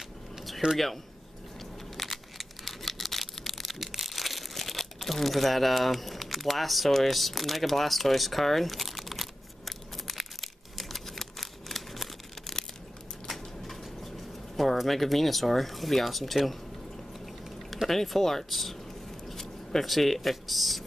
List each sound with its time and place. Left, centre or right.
0.6 s speech: right
1.6 s a sound: centre
17.8 s speech: centre